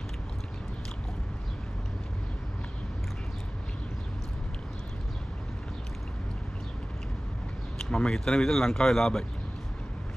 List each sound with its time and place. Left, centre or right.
7.8 s speech: centre